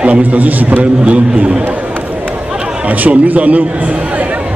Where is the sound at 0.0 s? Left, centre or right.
Right.